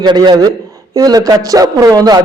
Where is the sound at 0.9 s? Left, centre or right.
Right.